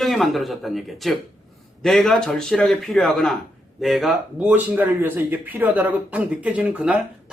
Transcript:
만들어졌다는 얘기예요. 즉, 내가 절실하게 필요하거나 내가 무엇인가를 위해서 이게 필요하다라고 딱 느껴지는 그날.